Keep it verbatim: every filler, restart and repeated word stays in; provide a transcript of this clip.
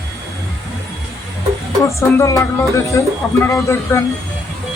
খুব সুন্দর লাগলো দেখে, আপনারাও দেখবেন।